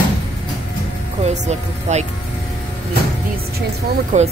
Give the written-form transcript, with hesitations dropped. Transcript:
coils look like. These transformer coils.